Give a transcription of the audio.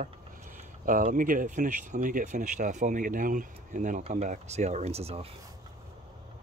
Let me get it finished. Let me get finished foaming it down, and then I'll come back, see how it rinses off.